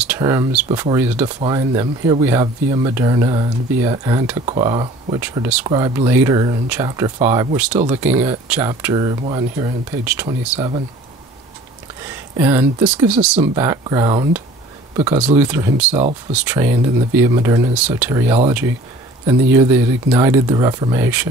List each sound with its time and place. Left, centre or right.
0.0 s speech: centre
12.4 s speech: centre
15.9 s speech: centre
16.4 s speech: centre